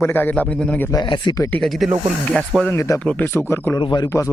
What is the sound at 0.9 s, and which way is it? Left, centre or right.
Speech, left.